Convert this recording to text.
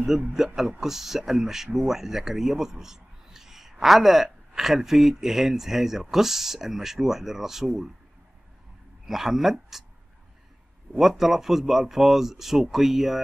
ضد القس المشلوح زكريا بطرس على خلفية إهانة هذا القس المشلوح للرسول محمد والتلفظ بألفاظ سوقية.